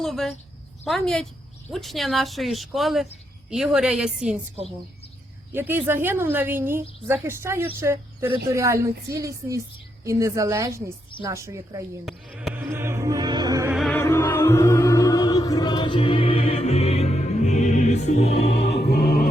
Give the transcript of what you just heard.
Голови пам'ять учня нашої школи Ігоря Ясінського, який загинув на війні, захищаючи територіальну цілісність і незалежність нашої країни. України ні слава.